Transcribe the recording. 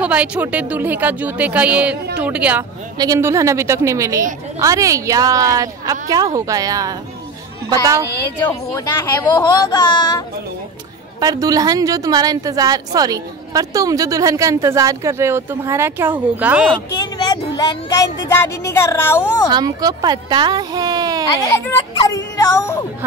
तो भाई छोटे दूल्हे का जूते का ये टूट गया, लेकिन दुल्हन अभी तक नहीं मिली। अरे यार अब क्या होगा यार, बताओ। अरे जो होना है वो होगा। पर दुल्हन जो तुम्हारा इंतजार, सॉरी, पर तुम जो दुल्हन का इंतजार कर रहे हो, तुम्हारा क्या होगा? लेकिन मैं दुल्हन का इंतजार ही नहीं कर रहा हूँ। हमको पता है। अरे लेकिन मैं कर ही नहीं रहा हूँ।